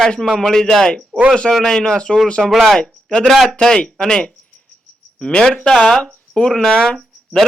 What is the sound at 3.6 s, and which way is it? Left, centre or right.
A man's voice, centre.